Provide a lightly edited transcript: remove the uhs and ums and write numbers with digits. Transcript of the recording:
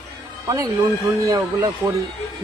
অনেক loan tone নিয়ে ওগুলো করি।